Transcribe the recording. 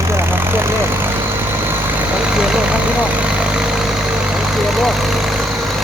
นี่แหละครับ ช่วงแรก สังเกตโลดครับพี่น้อง สังเกตโลด